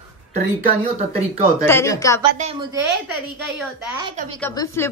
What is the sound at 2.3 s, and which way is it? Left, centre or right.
Speech, right.